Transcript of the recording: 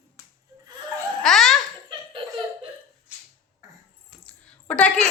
आ? उठा की.